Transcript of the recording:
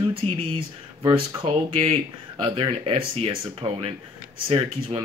TDs versus Colgate. They're an FCS opponent. Syracuse won.